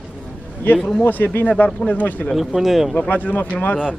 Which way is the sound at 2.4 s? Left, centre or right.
Centre.